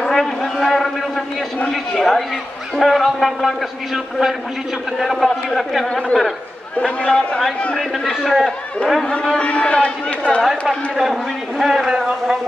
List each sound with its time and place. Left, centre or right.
0.0 s a sound: centre
1.7 s a man's voice: centre
6.1 s a man's voice: left; by 8.4 s centre
9.2 s a man's voice: centre
11.0 s a man's voice: centre